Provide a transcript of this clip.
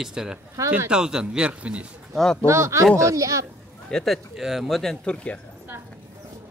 How much? 10,000 вверх вниз. No, 아, 너무 또. up, only up. Это made in Turkey.